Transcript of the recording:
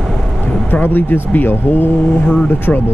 It would probably just be a whole herd of trouble.